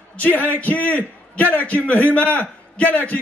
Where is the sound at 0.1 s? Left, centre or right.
Left.